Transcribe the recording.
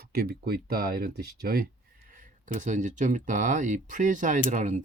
굳게 믿고 있다 이런 뜻이죠. 그래서 이제 좀 이따 이 preside라는